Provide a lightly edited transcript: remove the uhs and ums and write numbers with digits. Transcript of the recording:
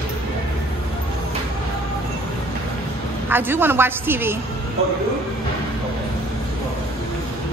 I do want to watch TV. Oh, you do? Okay.